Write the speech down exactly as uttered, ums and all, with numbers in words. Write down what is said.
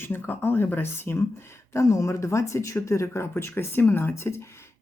Алгебра сім та номер двадцять чотири крапка сімнадцять.